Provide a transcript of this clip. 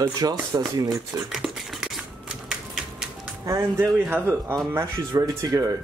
Adjust as you need to. And there we have it, our mash is ready to go.